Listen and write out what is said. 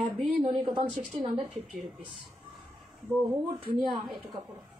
Heavy নুনি cotton, ₹1650। বহুত ধুনীয়া এইটো কাপোৰ।